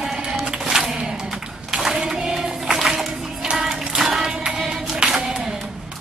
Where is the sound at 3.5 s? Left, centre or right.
Centre.